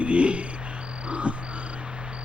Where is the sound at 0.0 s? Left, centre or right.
Right.